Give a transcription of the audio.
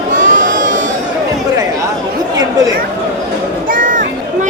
180.